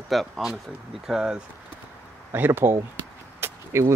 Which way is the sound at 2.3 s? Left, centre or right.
Right.